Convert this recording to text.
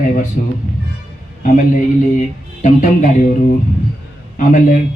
Drivers, ಆಮೇಲೆ ಇಲ್ಲಿ ಟಮ್ ಟಮ್ ಗಾಡಿಯವರು, ಆಮೇಲೆ.